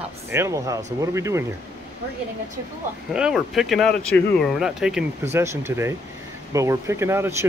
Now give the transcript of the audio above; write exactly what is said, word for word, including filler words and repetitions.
Animal House. And what are we doing here? We're getting a Chihuahua. Well, we're picking out a Chihuahua. We're not taking possession today, but we're picking out a Chihuahua.